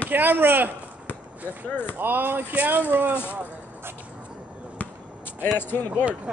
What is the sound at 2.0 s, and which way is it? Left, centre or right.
Speech, right.